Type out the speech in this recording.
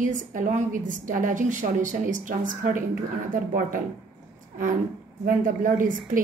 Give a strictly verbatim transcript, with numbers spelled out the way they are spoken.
Along with this dialyzing solution is transferred into another bottle, and when the blood is clean.